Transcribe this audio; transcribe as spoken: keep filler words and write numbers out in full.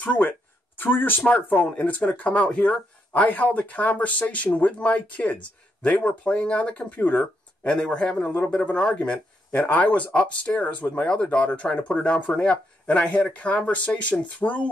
Through it, through your smartphone, and it's gonna come out here. I held a conversation with my kids. They were playing on the computer, and they were having a little bit of an argument, and I was upstairs with my other daughter trying to put her down for a nap, and I had a conversation through